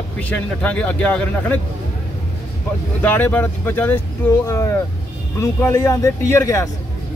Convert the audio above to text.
पिच्छें निं नट्ठांगे, अग्गें अगर आखने दाड़े बज्जा दे, बंदूकां लेइयै आंदे टीयर गैस।